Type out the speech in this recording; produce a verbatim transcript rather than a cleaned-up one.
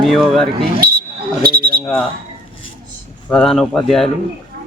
MEO గారికి, అదేవిధంగా ప్రధాన ఉపాధ్యాయులు.